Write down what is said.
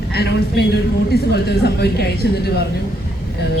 Announcement, ഒരു notice പോലത്തെ ഒരു സംഭവം എനിക്ക് അയച്ചു തന്നിട്ട് പറഞ്ഞു.